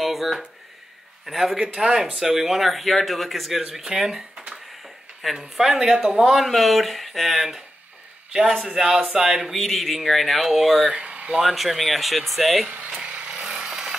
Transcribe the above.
Over and have a good time. So we want our yard to look as good as we can. And finally got the lawn mowed, and Jas is outside weed eating right now, or lawn trimming I should say.